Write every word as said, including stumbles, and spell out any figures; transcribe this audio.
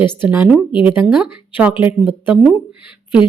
చేస్తున్నాను. ఈ విధంగా చాక్లెట్ మొత్తము ఫిల్.